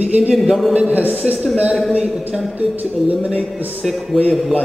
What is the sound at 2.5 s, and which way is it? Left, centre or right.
Speech, right.